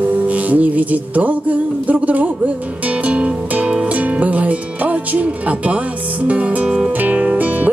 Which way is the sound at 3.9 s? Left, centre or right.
Right.